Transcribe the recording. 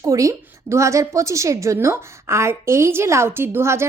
করি 2025-এর জন্য। আর এই যে লাউটি 2000।